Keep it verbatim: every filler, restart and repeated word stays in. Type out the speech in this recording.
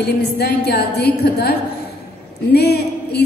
Elimizden geldiği kadar ne.